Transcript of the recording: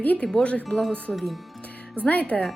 Привіт і Божих благословінь. Знаєте,